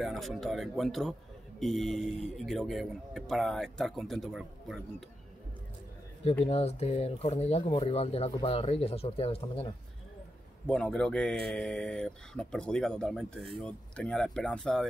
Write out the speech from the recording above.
Han afrontado el encuentro y creo que, bueno, es para estar contento por el punto. ¿Qué opinas del Cornellà como rival de la Copa del Rey que se ha sorteado esta mañana? Bueno, creo que nos perjudica totalmente. Yo tenía la esperanza.